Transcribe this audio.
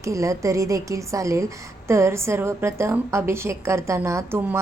केलं तरी देखील चालेल. तर सर्वप्रथम अभिषेक करताना तुम्हाला.